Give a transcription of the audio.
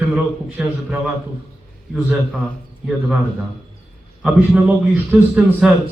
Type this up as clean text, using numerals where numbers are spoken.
Tym roku księży prałatów Józefa i Edwarda, abyśmy mogli z czystym sercem.